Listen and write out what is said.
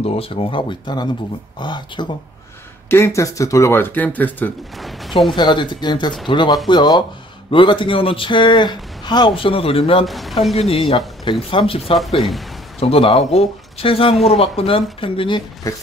제공을 하고 있다라는 부분. 아, 최고. 게임 테스트 돌려봐야죠. 게임 테스트. 총 3가지 게임 테스트 돌려봤고요. 롤 같은 경우는 최하 옵션을 돌리면 평균이 약 134프레임 정도 나오고, 최상으로 바꾸면 평균이